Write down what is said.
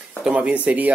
Esto más bien sería